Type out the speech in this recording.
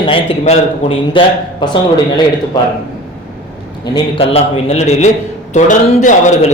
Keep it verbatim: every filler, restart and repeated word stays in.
நைன்த்துக்கு மேலே இருக்கக்கூடிய இந்த பசங்களுடைய நிலையை எடுத்து பாருங்க. கண்ணியமிக்க அல்லாஹ்வின் நல்லடியார்களே, தொடர்ந்து அவர்களுக்கு.